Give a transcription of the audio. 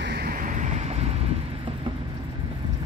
(no speech)